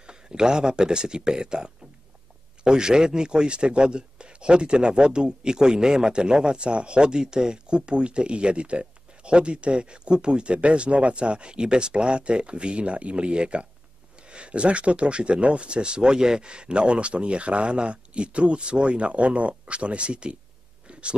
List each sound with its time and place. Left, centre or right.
0.0 s a man's voice: centre